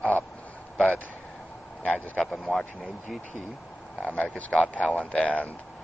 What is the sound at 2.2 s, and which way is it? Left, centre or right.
Speech, centre.